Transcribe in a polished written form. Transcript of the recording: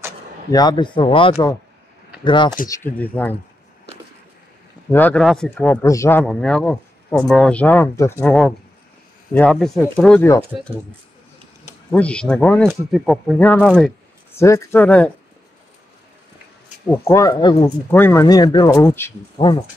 Ja bi savladao grafički dizajn. Ja grafiku obožavam, ja obožavam tehnologiju. Ja bi se trudio oko toga. Kužiš, nego oni su ti popunjavali sektore u kojima nije bilo učenika. Ono,